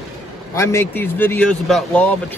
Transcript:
I make these videos about law of attraction.